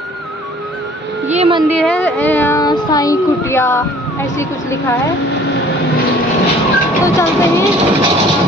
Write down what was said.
ये मंदिर है साईं कुटिया, ऐसे कुछ लिखा है। तो चलते हैं।